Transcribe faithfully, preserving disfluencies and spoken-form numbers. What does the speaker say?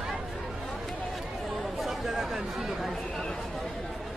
तो सब जगह का एम पी लोग।